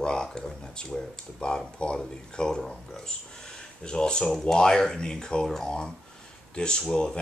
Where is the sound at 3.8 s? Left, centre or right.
Centre.